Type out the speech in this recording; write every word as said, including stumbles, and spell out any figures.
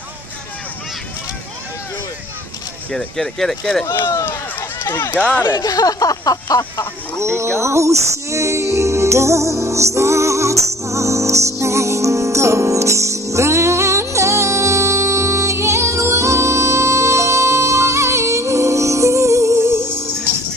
Get it, get it, get it, get it. He got it. He got it. Oh, say does that star-spangled banner yet wave?